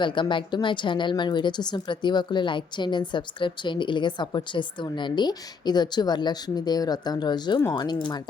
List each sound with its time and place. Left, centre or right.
0.0 s a woman's voice: left